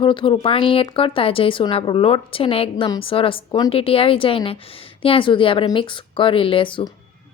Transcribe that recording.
થોડું થોડું પાણી એડ કરતા જઈશું ને આપણો લોટ છે ને એકદમ સરસ ક્વોન્ટિટી આવી જાય ને ત્યાં સુધી આપણે મિક્સ કરી લેશું.